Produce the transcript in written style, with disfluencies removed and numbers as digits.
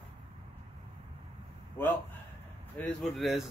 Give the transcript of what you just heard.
Well, it is what it is.